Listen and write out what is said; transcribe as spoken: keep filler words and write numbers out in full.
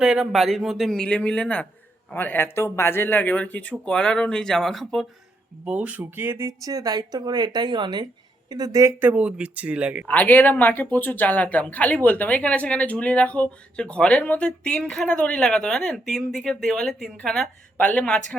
এরম বাড়ির মধ্যে মিলে মিলে না আমার এত বাজে লাগে, এবার কিছু করারও নেই। জামা কাপড় বউ শুকিয়ে দিচ্ছে দায়িত্ব করে, এটাই অনেক, কিন্তু দেখতে বহুত বিচ্ছিরি লাগে। আগে এরম মাকে প্রচুর জ্বালাতাম, খালি বলতাম এখানে সেখানে ঝুলিয়ে রাখো। সে ঘরের মধ্যে তিনখানা দড়ি লাগাতো জানেন, তিন দিকে দেওয়ালে তিনখানা, পারলে মাঝখানে।